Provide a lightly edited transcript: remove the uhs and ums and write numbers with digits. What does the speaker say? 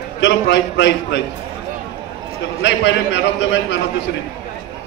चलो, prize, prize, prize. चलो, नहीं, पहले man of the match, man of the series.